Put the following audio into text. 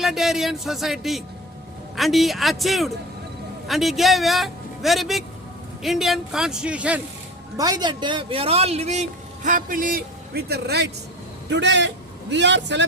Egalitarian society, and he achieved and he gave a very big Indian constitution. By that day, we are all living happily with the rights. Today, we are celebrating.